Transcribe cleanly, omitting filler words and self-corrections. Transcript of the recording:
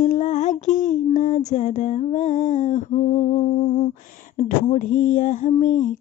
लागी नजरवा हो, ढोढ़िया में।